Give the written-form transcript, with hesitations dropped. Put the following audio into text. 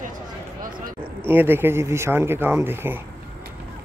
ये देखें जी, ज़ीशान के काम देखें।